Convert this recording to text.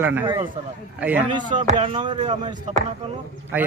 ଆଜ୍ଞା। 1992ରେ ଆମେ ସ୍ଥାପନା କଲୁ। ଆଜ୍ଞା।